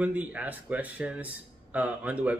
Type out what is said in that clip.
Frequently asked questions on the website.